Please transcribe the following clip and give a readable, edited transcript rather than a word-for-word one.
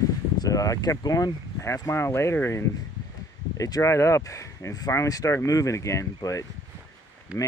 So I kept going a half mile later and it dried up and finally started moving again. But man,